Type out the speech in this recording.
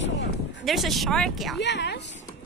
There's a shark, yeah. Yes.